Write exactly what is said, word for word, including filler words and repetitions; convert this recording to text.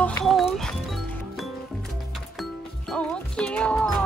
Home. 어, 귀여워.